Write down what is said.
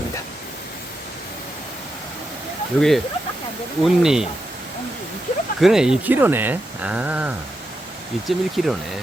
여기 운리. 그래, 2km네. 아, 2.1km네.